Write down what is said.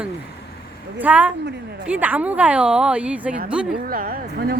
여기 자, 이 나무가요. 이 저기 눈 몰라. 전혀.